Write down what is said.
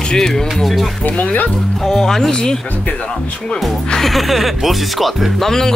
왜 못 먹어? 못 먹냐? 어, 아니지. 6개잖아. 충분히 먹어. 먹을 수 있을 것 같아. 남는 거.